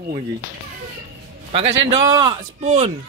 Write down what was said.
Iki? Pakai sendok, spoon.